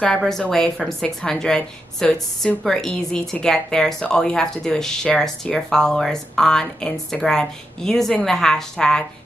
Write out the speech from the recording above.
Subscribers away from 600, so it's super easy to get there. So all you have to do is share us to your followers on Instagram using the hashtag.